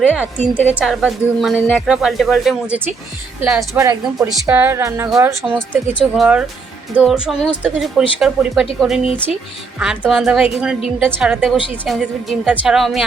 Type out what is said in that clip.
আর 3 থেকে 4 বার মানে ন্যাকড়া পাল্টে পাল্টে মুছেছি। লাস্টবার একদম পরিষ্কার রান্নাঘর, সমস্ত কিছু ঘর দোর সমস্ত কিছু পরিষ্কার পরিপাটি করে নিয়েছি। আর তোমার দাদাভাইকে ওখানে ডিমটা ছাড়াতে বসিয়েছি। আমি তুমি ডিমটা ছাড়াও, আমি।